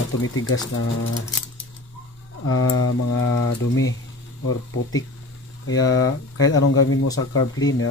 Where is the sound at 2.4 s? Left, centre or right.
Left.